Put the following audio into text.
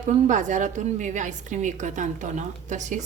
आपण बाजारातून आईस्क्रीम विकत आणतो ना, तशीच.